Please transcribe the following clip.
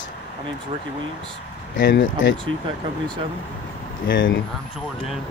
My name's Ricky Weems. I'm the chief at Company 7. And I'm George.